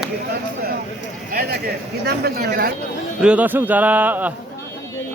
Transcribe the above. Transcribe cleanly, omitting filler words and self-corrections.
প্রিয় দর্শক, যারা